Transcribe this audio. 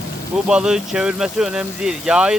Bu balığı çevirmesi önemli değil. Yağı